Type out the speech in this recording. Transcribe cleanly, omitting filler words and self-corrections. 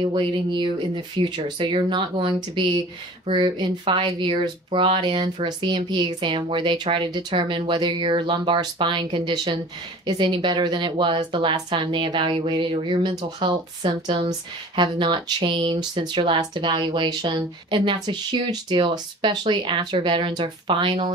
Evaluating you in the future. So you're not going to be in 5 years brought in for a C&P exam where they try to determine whether your lumbar spine condition is any better than it was the last time they evaluated, or your mental health symptoms have not changed since your last evaluation. And that's a huge deal, especially after veterans are finally